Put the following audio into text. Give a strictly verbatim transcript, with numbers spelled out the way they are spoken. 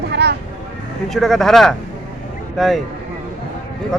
তিনশো টাকা ধারা। তাই।